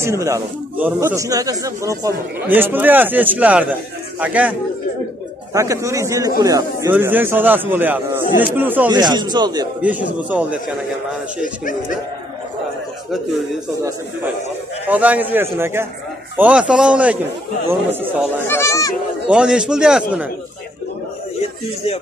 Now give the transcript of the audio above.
Shuni biladi. Zo'rmisiz? Shuni aytasiz ham bo'lib qolma. Nechi pul deyapsiz echkilarni? Aka? Taka 450 bo'lyapti. 450 savdosi bo'lyapti. Nechi pul bo'lsa ol deyapti? 500 bo'lsa ol deyapti. 500 bo'lsa ol deyotgan ekan mana shu echkimizni. 450 savdosi. Savdangiz bersin aka. Bobo, assalomu alaykum. Zo'rmisiz, sog'lig'ingiz yaxshimi? Bobo, nechi pul deyapsiz buni? 700 deyapti.